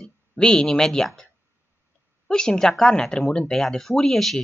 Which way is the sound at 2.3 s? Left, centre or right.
Centre.